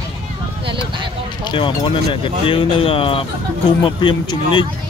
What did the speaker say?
បងប្អូននេះកាទៀវនៅភូមិពាមជំនិច។